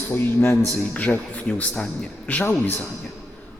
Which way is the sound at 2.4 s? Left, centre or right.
Left.